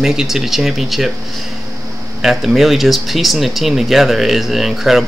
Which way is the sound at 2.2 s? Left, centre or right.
Centre.